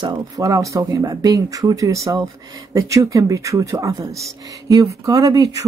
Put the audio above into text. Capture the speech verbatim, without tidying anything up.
What I was talking about, being true to yourself, that you can be true to others. You've got to be true.